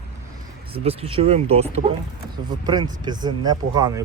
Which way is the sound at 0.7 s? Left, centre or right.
Right.